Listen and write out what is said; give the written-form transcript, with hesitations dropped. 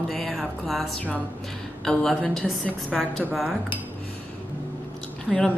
Day. I have class from 11 to 6 back to back. I'm gonna